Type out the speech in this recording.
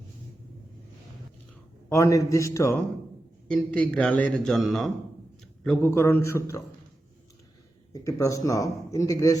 অনির্দিষ্ট ইন্টিগ্রালের জন্য লঘুকরণ সূত্র। একটি প্রশ্ন, ইন্টিগ্রেশন।